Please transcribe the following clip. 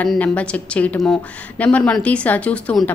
Number check చేయటము, number మనం తీసి చూస్తూ ఉంటాం.